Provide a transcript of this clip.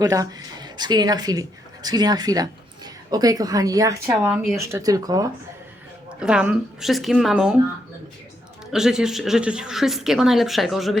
Z chwili na chwilę. Z chwili na chwilę. Okej, kochani, ja chciałam jeszcze tylko Wam, wszystkim mamom, życzyć wszystkiego najlepszego, żeby